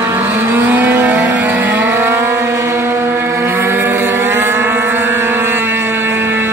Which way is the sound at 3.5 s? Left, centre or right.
Right.